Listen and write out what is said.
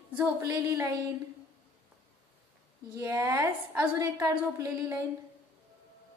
झोपलेली line. Yes, अजून एक काढ झोपलेली लाईन.